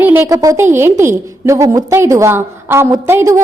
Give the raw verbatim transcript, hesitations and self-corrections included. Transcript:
లేకపోతే ఏంటి? నువ్వు ముత్తైదువా? ఆ ముత్తైదువు.